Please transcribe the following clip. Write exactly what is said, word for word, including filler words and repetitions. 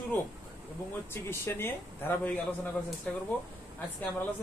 রোগ এবং ওর চিকিৎসা নিয়ে ধারাবাহিক আলোচনা করার চেষ্টা করব। আজকে আমরা আলোচনা।